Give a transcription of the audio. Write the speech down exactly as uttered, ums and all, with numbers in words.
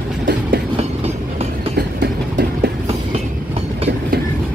(no speech)